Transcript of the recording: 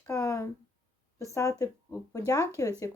Писати подяки, оці.